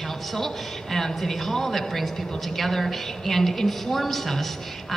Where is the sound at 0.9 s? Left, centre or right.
Centre.